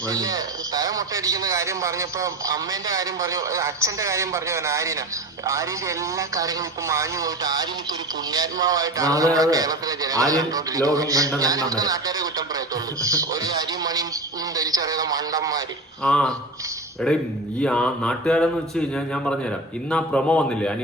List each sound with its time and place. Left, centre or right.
0.1 s a man's voice: centre
14.5 s radio: centre
16.0 s speech: centre